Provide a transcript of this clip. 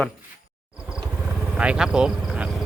ไปครับผม